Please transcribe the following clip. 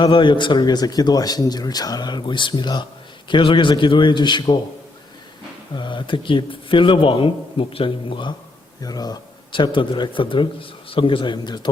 역사를 위해서 기도하신지를 잘 알고 있습니다. 계속해서 기도해 주시고 특히 필립 왕 목자님과 여러 chapter director들, 선교사님들.